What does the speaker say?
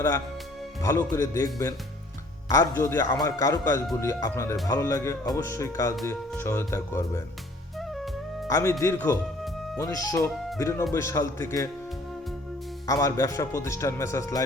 ভালো করে দেখবেন। আর যদি আমার কারুকাজগুলি আপনাদের ভালো লাগে, অবশ্যই কাজ দিয়ে সহায়তা করবেন। আমি দীর্ঘ 1992 সাল থেকে আমার ব্যবসা প্রতিষ্ঠান মেসার্স লাইফ।